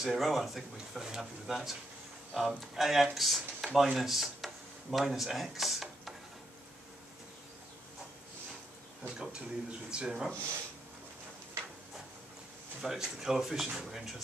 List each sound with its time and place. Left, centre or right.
0.0 s speech: centre
9.0 s speech: centre
12.8 s speech: centre